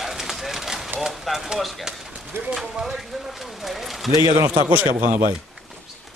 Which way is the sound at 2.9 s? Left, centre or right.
Centre.